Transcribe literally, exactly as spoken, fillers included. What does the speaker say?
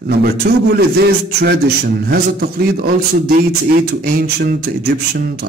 Number two بيقول this tradition، هذا التقليد، also dates إيه to ancient Egyptian.